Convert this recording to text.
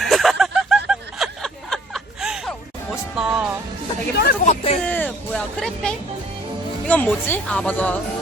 멋있다. 여기 푸드코트 뭐야, 크레페? 이건 뭐지? 아, 맞아.